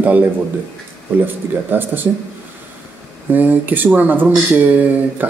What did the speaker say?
Εκμεταλλεύονται όλη αυτή την κατάσταση και σίγουρα να βρούμε και